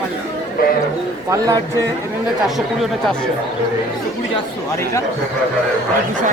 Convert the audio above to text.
পাল্লা হচ্ছে এখানে 420, ওটা 400। 420, 400। আর এটা? 200।